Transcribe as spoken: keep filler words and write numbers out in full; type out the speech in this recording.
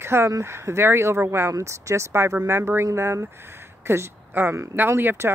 Become very overwhelmed just by remembering them, 'cause um, not only you have to